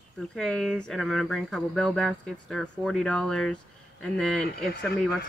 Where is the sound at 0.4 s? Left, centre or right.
Centre.